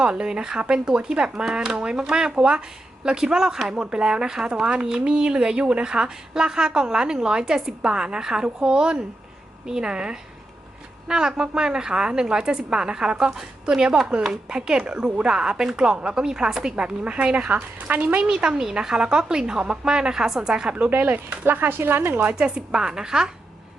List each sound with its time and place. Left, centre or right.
0.0 s a woman's voice: right
3.8 s a woman's voice: right
4.6 s a woman's voice: right
14.5 s a woman's voice: right
17.5 s speech: right
18.2 s a woman's voice: right
20.5 s a woman's voice: right
20.9 s speech: right
21.4 s speech: right
22.4 s a woman's voice: centre